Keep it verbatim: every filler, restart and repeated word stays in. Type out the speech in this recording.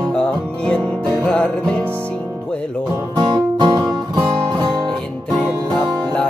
A mí enterrarme sin duelo entre la playa.